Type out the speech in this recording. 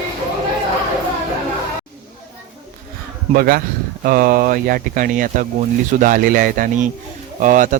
बघा, या ठिकाणी आता गोंधलीसुद्धा आलेले आहेत आणि आता.